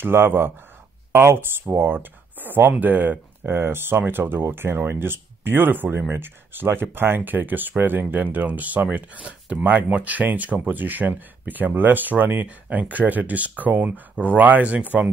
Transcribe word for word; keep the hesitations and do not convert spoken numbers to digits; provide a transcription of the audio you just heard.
Lava outward from the uh, summit of the volcano in this beautiful image. It's like a pancake spreading, then on the summit the magma changed composition, became less runny and created this cone rising from.